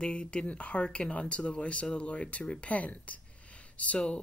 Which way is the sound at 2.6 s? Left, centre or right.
Left.